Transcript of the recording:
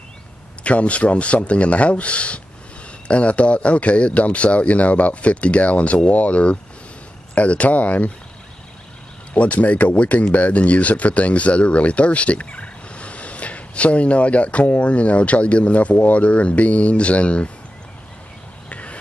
Comes from something in the house. And I thought, okay, it dumps out, you know, about 50 gallons of water at a time. Let's make a wicking bed and use it for things that are really thirsty. So, you know, I got corn, you know, try to give them enough water and beans and